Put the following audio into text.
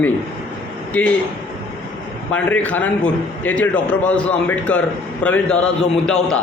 की पांढरी खानापूर येथील डॉक्टर बाबासाहेब आंबेडकर प्रवेशद्वारात जो मुद्दा होता.